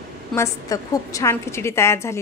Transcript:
मस्त खूप छान खिचडी तयार झाली.